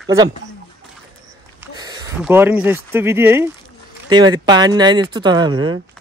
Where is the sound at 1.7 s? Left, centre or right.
Centre.